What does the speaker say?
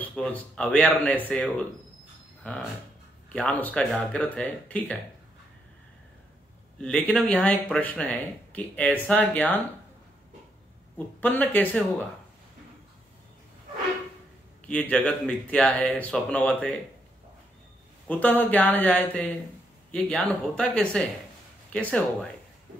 उसको अवेयरनेस है, हाँ, ज्ञान उसका जागृत है, ठीक है। लेकिन अब यहाँ एक प्रश्न है कि ऐसा ज्ञान उत्पन्न कैसे होगा कि ये जगत मिथ्या है, स्वप्नवत है, कुतः ज्ञान जायते, ये ज्ञान होता कैसे है, कैसे होगा ये?